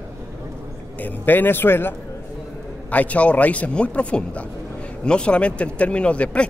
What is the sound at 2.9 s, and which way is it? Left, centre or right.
A man's voice, left.